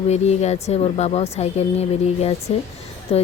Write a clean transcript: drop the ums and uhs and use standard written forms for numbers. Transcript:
বেরিয়ে গেছে, ওর বাবাও সাইকেল নিয়ে বেরিয়ে গেছে। তো।